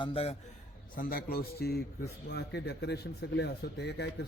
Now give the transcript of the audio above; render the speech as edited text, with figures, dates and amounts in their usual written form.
Santa क्लॉजची, Christmas decoration सगळे आसा. ते काय.